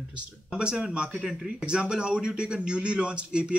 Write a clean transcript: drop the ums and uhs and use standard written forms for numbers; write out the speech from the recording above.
Interested. Number 7, market entry. Example, how would you take a newly launched API